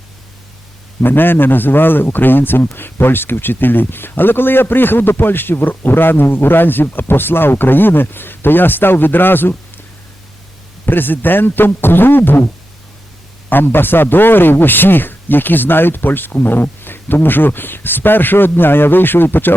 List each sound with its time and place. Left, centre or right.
1.0 s a man's voice: left
10.8 s a man's voice: left
13.5 s a man's voice: left